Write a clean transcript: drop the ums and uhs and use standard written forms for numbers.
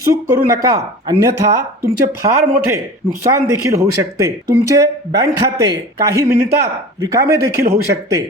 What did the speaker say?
चूक करू नका, अन्यथा तुमचे फार मोठे नुकसान देखील होऊ शकते. तुमचे बँक खाते काही मिनिटात रिकामे देखील होऊ शकते.